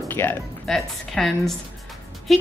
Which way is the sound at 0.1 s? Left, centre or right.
Left.